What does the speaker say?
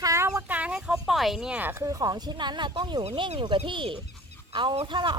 คะว่าการให้เขาปล่อยเนี่ยคือของชิ้นนั้นน่ะต้องอยู่นิ่งอยู่กับที่ เอาถ้าเรา